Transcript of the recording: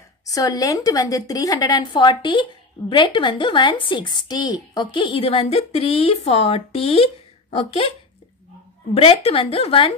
So length வந்து 340, breadth வந்து 160. Okay, இது வந்து 340. ஓகே, பிரெத் வந்து 1.